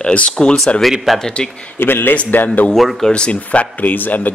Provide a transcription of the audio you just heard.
Schools are very pathetic, even less than the workers in factories and the